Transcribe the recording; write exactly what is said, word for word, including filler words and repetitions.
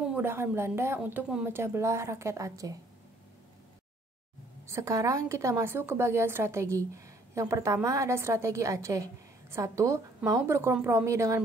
Memudahkan Belanda untuk memecah belah rakyat Aceh. Sekarang kita masuk ke bagian strategi. Yang pertama ada strategi Aceh. Satu. Mau berkompromi dengan